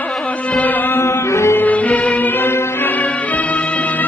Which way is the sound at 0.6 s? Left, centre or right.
Left.